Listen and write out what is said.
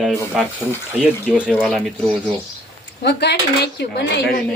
વઘાર શરૂ થઈ જ ગયો છે વાલા મિત્રો. જો વઘારી નાખ્યું, બનાવી. વઘારી.